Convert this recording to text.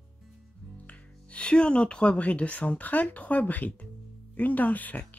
Sur nos 3 brides centrales, 3 brides, une dans chaque.